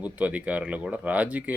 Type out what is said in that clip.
ప్రభుత్వ అధికారులు కూడా రాజకీయ.